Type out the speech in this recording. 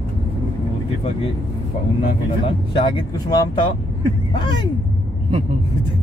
Buti pag pauna ko na lang. Syagit ko sumam to. Ay!